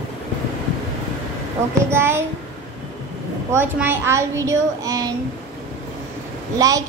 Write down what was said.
Okay guys, watch my all video and like.